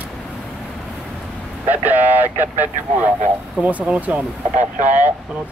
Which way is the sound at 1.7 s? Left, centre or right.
Right.